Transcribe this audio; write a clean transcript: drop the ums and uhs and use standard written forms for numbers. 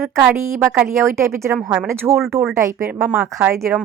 কারি বা কালিয়া ওই টাইপের যেরকম হয়, মানে ঝোল টোল টাইপের বা মাখায় যেরকম।